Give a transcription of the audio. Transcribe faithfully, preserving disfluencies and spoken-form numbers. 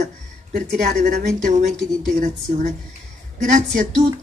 per creare veramente momenti di integrazione. Grazie a tutti.